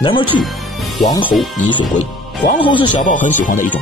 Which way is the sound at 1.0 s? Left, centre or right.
Centre.